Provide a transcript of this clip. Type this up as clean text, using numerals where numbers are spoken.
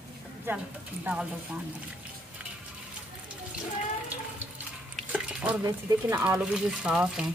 चल डाल दो पानी। और वैसे देखिए ना आलू भी जो साफ हैं।